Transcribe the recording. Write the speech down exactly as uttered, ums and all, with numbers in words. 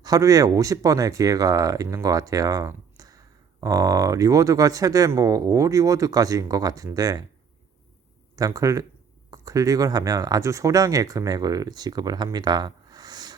하루에 오십 번의 기회가 있는 것 같아요. 어, reward가 최대 뭐 오 reward까지인 것 같은데 일단 클릭, 클릭을 하면 아주 소량의 금액을 지급을 합니다.